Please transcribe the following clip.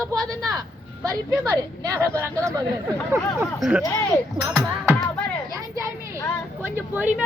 போதுன்னா பாரு, இப்பயும் பாரு, நேரா பாரு, அங்கதான் பாக்குறேன். ஏய் பாப்பா, ஏன் சாமி கொஞ்சம் பொறுமையா.